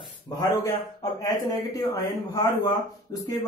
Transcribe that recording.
बाहर हो गया। अब H negative ion बाहर हुआ, उसके।